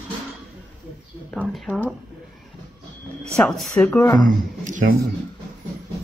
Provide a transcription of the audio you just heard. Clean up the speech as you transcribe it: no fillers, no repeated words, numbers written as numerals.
绑条，小瓷锅。嗯，行。